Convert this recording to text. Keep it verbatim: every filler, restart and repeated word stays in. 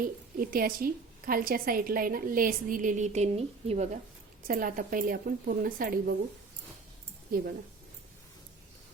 इथे अशी खालच्या साईडला आहे ना लेस दिलेली त्यांनी, ही बघा. चला, आता पहिले आपण पूर्ण साडी बघू. हे बघा.